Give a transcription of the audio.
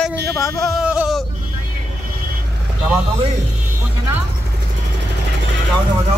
देखेंगे, भागो। क्या बात हो गई? कुछ ना। बजाओ बजाओ।